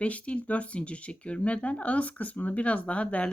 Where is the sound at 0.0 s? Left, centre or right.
Left.